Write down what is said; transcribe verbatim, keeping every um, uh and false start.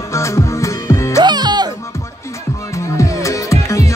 Hey!